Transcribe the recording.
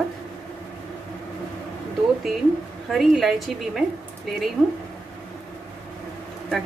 2-3 हरी इलायची भी मैं ले रही हूँ।